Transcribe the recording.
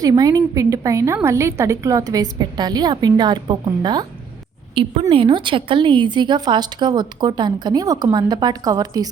Remaining పిండి పైన మళ్ళీ తడి క్లాత్ వేసి పెట్టాలి, ఆ పిండి ఆరిపోకుండా. ఇప్పుడు నేను చెక్కల్ని ఈజీగా ఫాస్ట్గా ఒత్తుకోవటానికని ఒక మందపాటి కవర్.